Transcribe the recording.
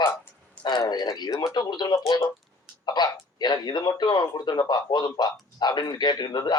எனக்கு இது மட்டும் கொடுத்துருங்க போதும் அப்பா, எனக்கு இது மட்டும் கொடுத்துருங்கப்பா போதும்பா அப்படின்னு கேட்டு இருந்தது.